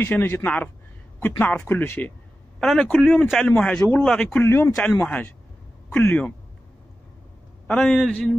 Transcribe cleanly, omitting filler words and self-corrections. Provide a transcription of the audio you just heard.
أنا جيت نعرف، كنت نعرف كل شيء. رانا كل يوم نتعلموا حاجة، والله غير كل يوم نتعلموا حاجة، كل يوم. راني.